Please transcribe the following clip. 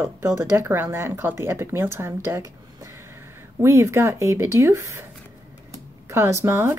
Build a deck around that and call it the Epic Mealtime deck. We've got a Bidoof, Cosmog.